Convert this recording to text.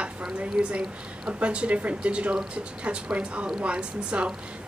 Platform. They're using a bunch of different digital touch points all at once, and so